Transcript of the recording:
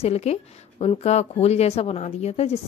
सिल के उनका खोल जैसा बना दिया था, जिससे।